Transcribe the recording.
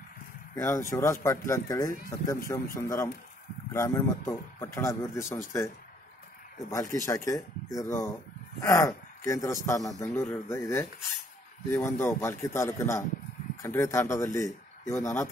ನಾನು ಶಿವರಾಜ್ ಪಾಟೀಲ್ ಅಂತೇಳಿ, ಸತ್ಯಂ ಶಿವಂ ಸುಂದರಂ ಗ್ರಾಮೀಣ ಮತ್ತು ಪಟ್ಟಣ ಅಭಿವೃದ್ಧಿ ಸಂಸ್ಥೆ ಭಾಲ್ಕಿ ಶಾಖೆ, ಇದರ ಕೇಂದ್ರ ಸ್ಥಾನ ಬೆಂಗಳೂರು ಇದೆ. ಈ ಒಂದು ಭಾಲ್ಕಿ ತಾಲೂಕಿನ ಖಂಡ್ರೆ ತಾಂಡದಲ್ಲಿ ಈ ಒಂದು ಅನಾಥ.